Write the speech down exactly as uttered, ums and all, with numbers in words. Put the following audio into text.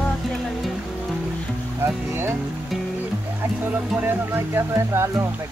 Así es la vida. Así es. Y ay, solo por eso no hay que aferrarlo, hombre.